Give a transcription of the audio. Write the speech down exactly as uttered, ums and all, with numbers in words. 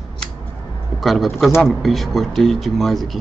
O cara vai pro casamento. Ixi, cortei demais aqui.